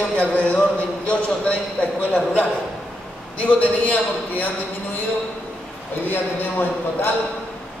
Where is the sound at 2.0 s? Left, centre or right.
Left.